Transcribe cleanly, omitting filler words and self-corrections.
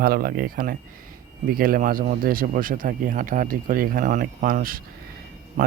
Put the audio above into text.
ভালো লাগে এখানে। বিকেলে মাঝে মধ্যে এসে বসে থাকি, হাঁটাহাঁটি করি। এখানে অনেক মানুষ।